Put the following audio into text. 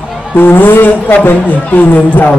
ปีนี้ก็เป็นอีกปีหนึ่งที่เรา